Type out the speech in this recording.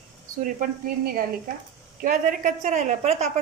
सुरी पण क्लीन निघाली का, किंवा जरी कच्चं राहिलं परत आपण.